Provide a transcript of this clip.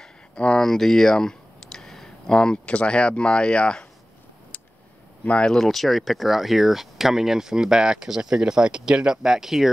On the, because I have my little cherry picker out here coming in from the back, because I figured if I could get it up back here,